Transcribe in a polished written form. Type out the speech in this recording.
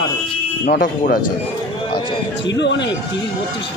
9টা কুকুর আছে। আচ্ছা। ছিল অনেক, 30-32।